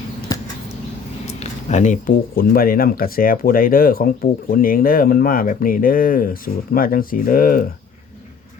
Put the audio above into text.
อันนี้ปู่ขุนบ่ได้นำกระแสผู้ใดเด้อของปู่ขุนเองเด้อมันมาแบบนี้เด้อสูตรมาจังสีเด้อ